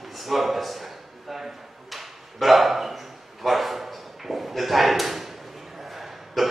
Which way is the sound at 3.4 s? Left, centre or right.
Centre.